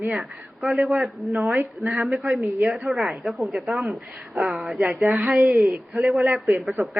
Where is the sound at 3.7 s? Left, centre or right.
Centre.